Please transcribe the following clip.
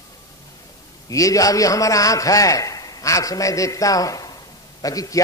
ये जो अभी हमारा आंख है, आंख से मैं देखता हूं, बाकी क्या।